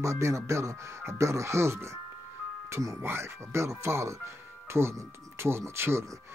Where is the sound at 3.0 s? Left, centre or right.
Right.